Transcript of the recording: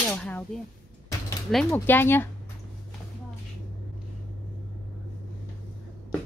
Dầu hào đi em. Lấy một chai nha.